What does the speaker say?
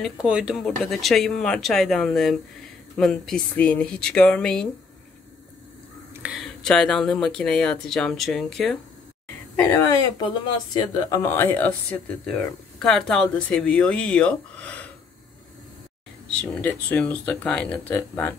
Koydum. Burada da çayım var. Çaydanlığımın pisliğini hiç görmeyin. Çaydanlığı makineye atacağım çünkü. Menemen yapalım. Asya'da ama ay Asya'da diyorum. Kartal da seviyor, yiyor. Şimdi suyumuz da kaynadı. Ben